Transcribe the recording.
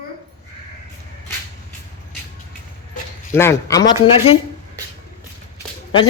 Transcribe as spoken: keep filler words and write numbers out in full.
నాడు అమ్మ వస్తుంది, నడిచి.